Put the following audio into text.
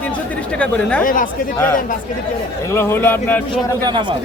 330 টাকা করে না? এগুলো হলো আপনার 14 দানা মাছ।